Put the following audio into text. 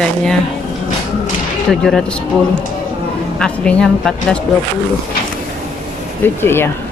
Harganya 710, aslinya 1420. Lucu ya.